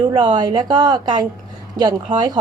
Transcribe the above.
้วรอย และก็การหย่อนคล้อยของ